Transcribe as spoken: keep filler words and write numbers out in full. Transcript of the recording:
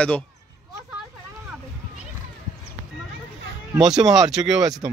दो। मौसम हार चुके हो वैसे तुम।